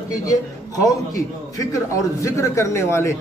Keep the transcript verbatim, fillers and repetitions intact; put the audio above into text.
कीजिए। कौम की फ़िक्र और जिक्र करने वाले।